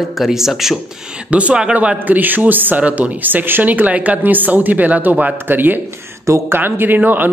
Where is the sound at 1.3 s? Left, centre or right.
Right.